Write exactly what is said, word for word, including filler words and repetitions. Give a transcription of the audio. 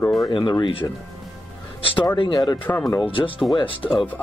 In the region. Starting at a terminal just west of